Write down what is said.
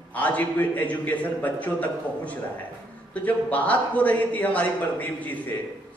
आज एजुकेशन बच्चों तक पहुंच रहा है। तो जब बात हो रही थी हमारी प्रदीप जी से,